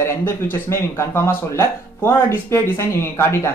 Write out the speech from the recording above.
வேற எந்த ஃபீச்சர்ஸுமே இவங்க கன்ஃபார்மா சொல்ல. போனோட டிஸ்பிளே டிசைன் இவங்க காட்டிட்டாங்க.